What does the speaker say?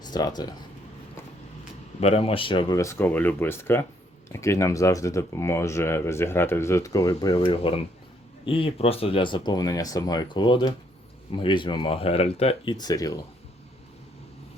Стратою. Беремо ще обов'язково любистка, який нам завжди допоможе розіграти додатковий бойовий горн. І просто для заповнення самої колоди ми візьмемо Геральта і Цирілу.